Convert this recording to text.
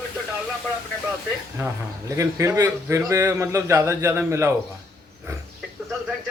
तो डालना पड़ा अपने पास से। हाँ, लेकिन फिर भी मतलब ज़्यादा से ज़्यादा मिला होगा। Special.